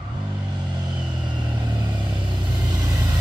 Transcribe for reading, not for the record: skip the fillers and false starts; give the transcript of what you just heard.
(no speech)